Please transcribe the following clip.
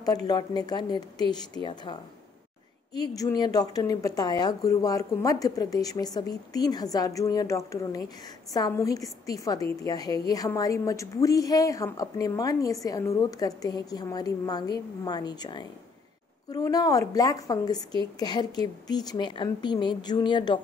पर लौटने का निर्देश दिया था। एक जूनियर डॉक्टर ने बताया, गुरुवार को मध्य प्रदेश में सभी 3000 जूनियर डॉक्टरों ने सामूहिक इस्तीफा दे दिया है। ये हमारी मजबूरी है। हम अपने माननीय से अनुरोध करते हैं कि हमारी मांगें मानी जाएं। कोरोना और ब्लैक फंगस के कहर के बीच में एमपी में जूनियर डॉक्टर।